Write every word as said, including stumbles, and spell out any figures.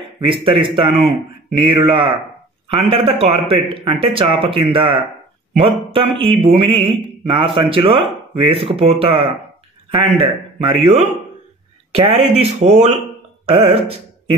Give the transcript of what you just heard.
విస్తరిస్తాను, నీరులా. Under the carpet అంటే చాప కింద. మొత్తం ఈ భూమిని నా సంచిలో వేసుకుపోతా. అండ్ మరియు, carry this whole earth.